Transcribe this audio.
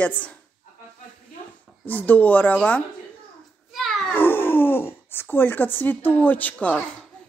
Здорово. Сколько цветочков.